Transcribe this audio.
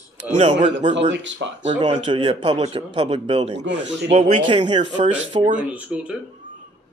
No, We're going to the public spots. We're going to, yeah, public building. We're going to City Hall. What we came here first for. You're going to the school too?